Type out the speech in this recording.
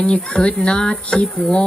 You could not keep warm.